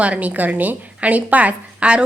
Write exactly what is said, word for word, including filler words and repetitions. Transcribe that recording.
फवारणी करणे आणि पाच, आरोग्य.